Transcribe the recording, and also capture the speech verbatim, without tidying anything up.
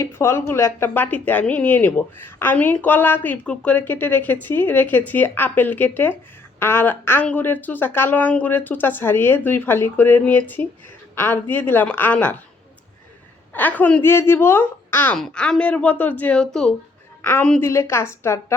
ফলগুলো একটা বাটিতে আমি নিয়ে নেব। আমি কলা কিউব কিউব করে কেটে রেখেছি, রেখেছি আপেল কেটে, আর আঙ্গুরের চুচা, কালো আঙ্গুরের চুচা ছাড়িয়ে দুই ফালি করে নিয়েছি, আর দিয়ে দিলাম আনার। এখন দিয়ে দিব আম। আমের বোতল যেহেতু আম দিলে কাস্টার্ডটা।